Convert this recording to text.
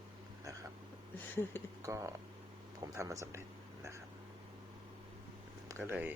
นะครับ ก็ผมทำมันสำเร็จนะครับ ก็เลย